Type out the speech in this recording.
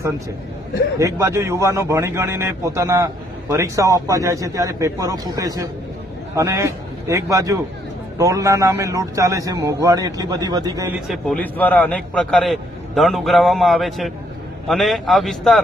છે. એક બાજુ યુવાનો ભણી ગણીને પોતાના પરીક્ષાઓ આપવા જાય છે ત્યારે પેપરો ફૂટે છે અને એક બાજુ ટોલના નામે લૂંટ ચાલે છે. મોંઘવારી એટલી બધી વધી ગયેલી છે. પોલીસ દ્વારા અનેક પ્રકારે દંડ ઉઘરાવવામાં આવે છે અને આ વિસ્તાર.